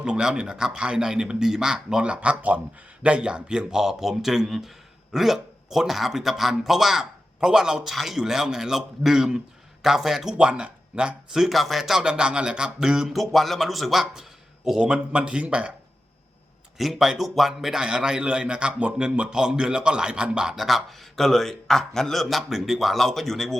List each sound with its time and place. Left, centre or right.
0.0 s speech: right
2.5 s speech: right
3.0 s speech: right
7.9 s a man's voice: centre
8.2 s speech: centre
10.3 s speech: right
11.3 s a man's voice: centre
12.0 s speech: right
13.1 s a man's voice: centre; by 15.7 s right
16.7 s a man's voice: centre
17.8 s speech: right
20.6 s a man's voice: centre